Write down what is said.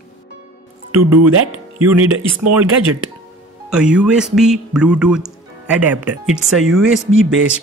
To do that, you need a small gadget, a USB Bluetooth adapter. It's a USB based